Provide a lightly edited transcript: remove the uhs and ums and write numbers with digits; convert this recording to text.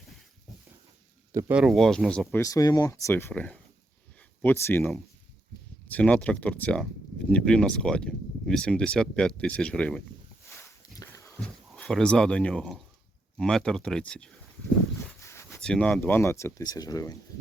Тепер уважно записуємо цифри по цінам. Ціна тракторця в Дніпрі на складі 85 тисяч гривень. Фреза до нього 1,30 м. Ціна 12 тисяч гривень.